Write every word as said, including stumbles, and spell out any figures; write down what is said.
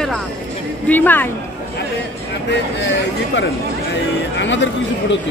Be mine. আপনি আপনি ইয়ে করেন, এই আমাদের কিছু ফটো।